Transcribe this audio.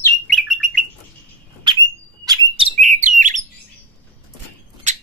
(no speech)